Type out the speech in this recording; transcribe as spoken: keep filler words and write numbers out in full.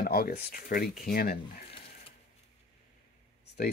August, Freddie Cannon. Stay